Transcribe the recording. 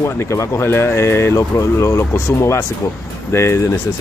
Ni que va a coger los consumos básicos de necesidad.